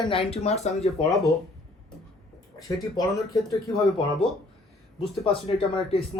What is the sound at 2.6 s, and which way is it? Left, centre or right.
Speech, centre.